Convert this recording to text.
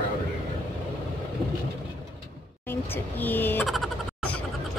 Crowded in there. Going to eat.